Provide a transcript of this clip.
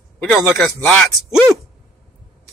We're going to look at some lights. Woo!